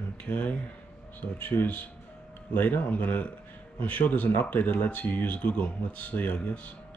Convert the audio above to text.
Okay, so choose later. I'm sure there's an update that lets you use Google. Let's see, I guess.